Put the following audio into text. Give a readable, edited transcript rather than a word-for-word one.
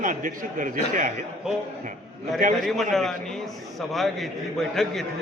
अध्यक्ष गरजेचे आहेत. हो. कार्यकारी मंडळाने सभा घेतली, बैठक घेतली.